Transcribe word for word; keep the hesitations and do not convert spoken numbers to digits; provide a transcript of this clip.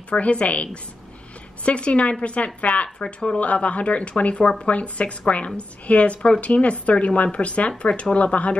For his eggs. sixty-nine percent fat for a total of one hundred twenty-four point six grams. His protein is thirty-one percent for a total of one hundred.